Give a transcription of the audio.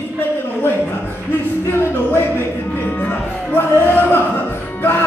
He's making a way. He's still in the way-making business. Whatever God